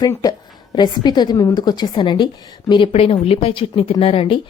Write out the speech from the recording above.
Different రెసిపీతో అయితే మీ ముందుకు వచ్చేసానండి. మీరు ఎప్పుడైనా ఉల్లిపాయ చట్నీ తిన్నారండి?